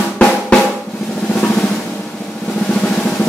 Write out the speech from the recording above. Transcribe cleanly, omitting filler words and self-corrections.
(no speech)